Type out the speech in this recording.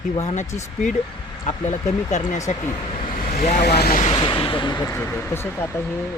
ही वाहनाची स्पीड आपल्याला कमी करण्यासाठी या वाहनाची चेकिंग करणं गरजेचं आहे. तसंच आता हे.